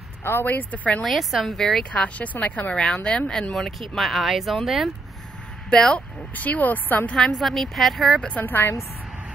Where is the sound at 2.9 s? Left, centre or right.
Centre.